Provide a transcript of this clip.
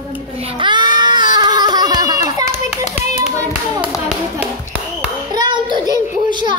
Ah! Sabi ko sa'yo, ano? Round 2 din po siya.